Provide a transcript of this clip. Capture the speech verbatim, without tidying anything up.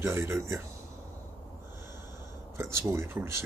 Day, don't you? In fact, this morning you probably see.